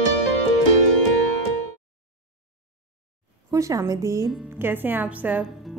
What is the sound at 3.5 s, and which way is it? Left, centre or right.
Speech, right.